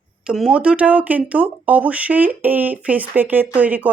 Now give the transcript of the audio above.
তো মধুটাও কিন্তু অবশ্যই এই ফেস প্যাকে তৈরি।